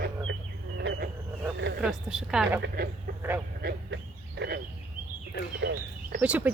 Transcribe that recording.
Просто шикарно. Хочу.